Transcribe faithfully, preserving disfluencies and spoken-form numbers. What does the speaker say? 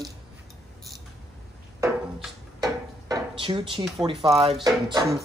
Two T forty-fives and two.